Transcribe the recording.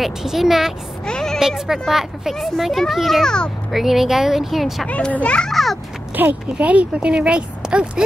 At TJ Maxx. Thanks, BrickBot, for fixing my computer. We're gonna go in here and shop for a little bit. Okay, you ready? We're gonna race. Oh,